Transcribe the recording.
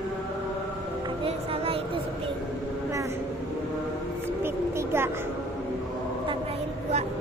Ada yang salah itu speed. Nah, speed 3 tambahin 2.